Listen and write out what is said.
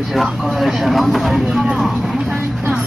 この列車の開業です。